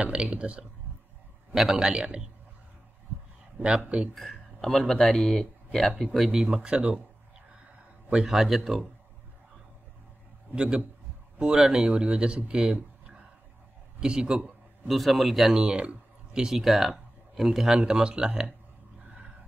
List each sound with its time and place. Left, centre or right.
0.0 s speech: right
1.5 s speech: centre
3.5 s speech: right
4.1 s a man's voice: centre
6.4 s speech: centre
8.1 s a man's voice: centre
10.5 s a man's voice: right
14.9 s a man's voice: centre
15.6 s a sound: right
16.4 s speech: centre
17.7 s speech: centre